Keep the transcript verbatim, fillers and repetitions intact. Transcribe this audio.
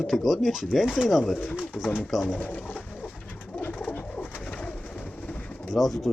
Tygodnie czy więcej nawet pozamykane. Od razu to.